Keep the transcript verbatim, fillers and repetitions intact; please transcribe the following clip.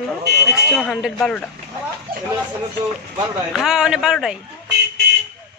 Extrema hundred বারোটা। হ্যাঁ, অনেক বারোটাই।